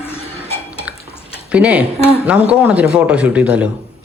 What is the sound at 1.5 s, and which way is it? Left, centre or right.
A woman's voice, centre.